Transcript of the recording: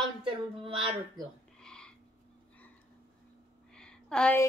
Dito ng pumarot ko. Ay.